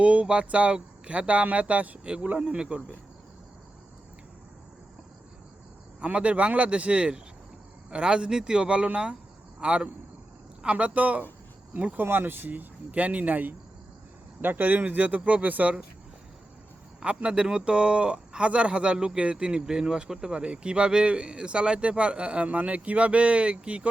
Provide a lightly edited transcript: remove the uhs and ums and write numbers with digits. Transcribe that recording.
বউ বাচ্চা খেতা মেতা এগুলো নামে করবে। আমাদের বাংলাদেশের রাজনীতিও ভালো না, আর আমরা তো মূর্খ মানুষই, জ্ঞানী নাই। ডাক্তার ইউনূস যেহেতু প্রফেসর, আপনাদের মতো হাজার হাজার লোকে তিনি ব্রেন ওয়াশ করতে পারে। কিভাবে চালাইতে পার, মানে কিভাবে কি।